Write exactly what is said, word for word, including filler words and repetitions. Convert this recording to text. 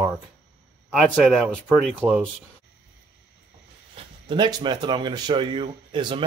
Mark. I'd say that was pretty close. The next method I'm gonna show you is a